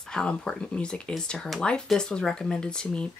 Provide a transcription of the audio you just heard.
how important music is to her life. This was recommended to me.